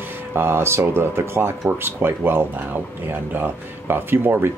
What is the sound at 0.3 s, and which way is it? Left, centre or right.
Speech, right.